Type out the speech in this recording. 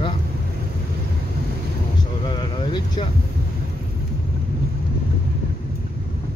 Vamos a doblar a la derecha.